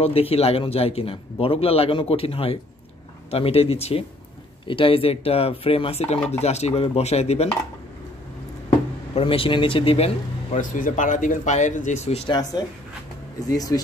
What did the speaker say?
দেখি লাগানো যায় কিনা। বড়গুলো লাগানো কঠিন হয়, তো আমি এটাই দিচ্ছি। এটা এই যে একটা ফ্রেম আছে, এটার মধ্যে জাস্ট এইভাবে বসায় দিবেন, পরে মেশিনের নিচে দিবেন, পরে সুইচে পাড়া দিবেন, পায়ের যে সুইচটা আছে, যে সুইচ।